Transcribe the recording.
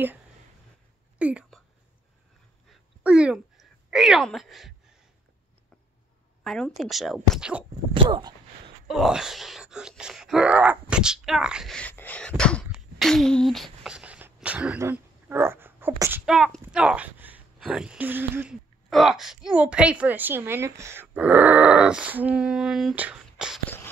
Eat 'em. Eat 'em. Eat 'em. I don't think so. You will pay for this, human.